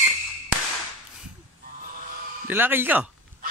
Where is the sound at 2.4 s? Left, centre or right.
Centre.